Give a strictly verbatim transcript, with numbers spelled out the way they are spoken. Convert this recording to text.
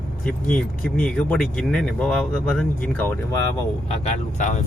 คลิปนี้คลิปนี้คือบ่ได้กินเนี่ยเพราะว่าว่าท่านกินเขาวแต่ว่าเว้าอาการลูกสาวให้